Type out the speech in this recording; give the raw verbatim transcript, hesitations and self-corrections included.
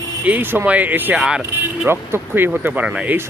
এই সময়ে এসে আর রক্তক্ষয়ী হতে পারে না। এই।